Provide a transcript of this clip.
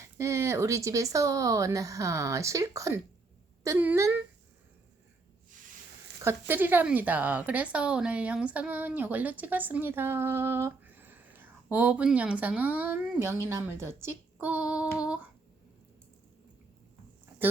우리 집에서 실컷 뜯는 것들이랍니다. 그래서 오늘 영상은 이걸로 찍었습니다. 5분 영상은 명이나물도 찍고.